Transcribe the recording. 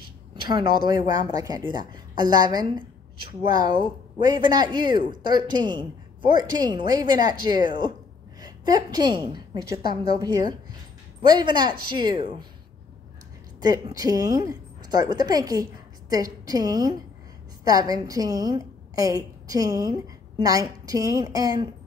Turn all the way around, but I can't do that. 11, 12, waving at you. 13, 14, waving at you. 15, make your thumbs over here, waving at you. 15, start with the pinky. 15, 17, 18, 19, and